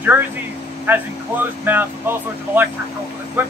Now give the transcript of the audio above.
Jersey has enclosed mounts with all sorts of electrical equipment.